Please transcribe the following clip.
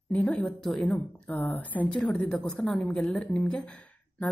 ನೀನು ಇವತ್ತು ಏನು ಸೆಂಚುರಿ ಹೊಡೆದಿದ್ದಕ್ಕೋಸ್ಕರ ನಾವು ನಿಮಗೆ.